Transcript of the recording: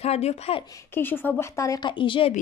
Cardiopath كيشوفها بواحد الطريقة إيجابية.